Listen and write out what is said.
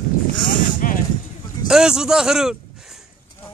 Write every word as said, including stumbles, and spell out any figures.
اصبر اخرون.